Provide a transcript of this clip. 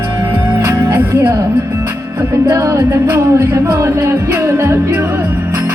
อาเกียว โคกันโดนะโมนะโม love you love you.